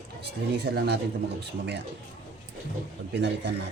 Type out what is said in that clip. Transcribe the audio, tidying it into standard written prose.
Tapos linisan lang natin ito mga boss mamaya. Pag pinalitan natin.